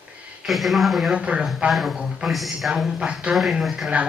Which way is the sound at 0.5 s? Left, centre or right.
Centre.